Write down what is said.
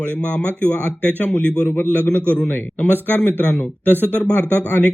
मामा किंवा आत्याच्या मुलीबरोबर लग्न करू नये. नमस्कार मित्रांनो, तसं तर भारतात अनेक